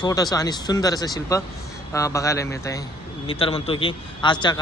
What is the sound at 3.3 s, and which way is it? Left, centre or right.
Speech, left.